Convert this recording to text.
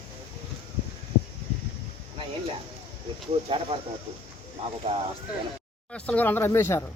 ఎక్కువ చేటపడతాం వద్దు మాకు ఒక. వ్యవస్థలు కూడా అందరూ అమ్మేశారు.